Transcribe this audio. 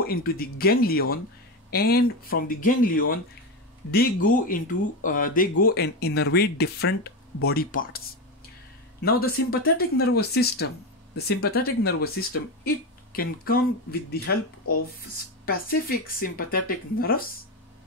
Into the ganglion, and from the ganglion they go and innervate different body parts. Now the sympathetic nervous system, it can come with the help of specific sympathetic nerves.